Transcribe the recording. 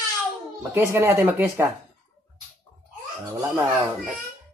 Mag-kiss ka ni ate, mag-kiss ka. Ah, wala na. Oh.